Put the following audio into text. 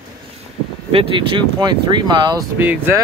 52.3 miles to be exact.